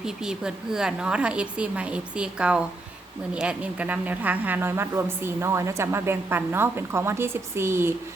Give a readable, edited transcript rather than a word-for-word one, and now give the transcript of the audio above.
พี่ๆเพื่อนๆเนาะทั้ง FC ใหม่ FC เก่ามื้อนี้แอดมินก็นำแนวทางฮานอยมัดรวม4น้อยเนาะจะมาแบ่งปันเนาะเป็นของวันที่ 14